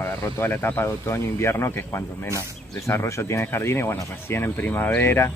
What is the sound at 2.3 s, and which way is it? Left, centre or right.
Speech, left.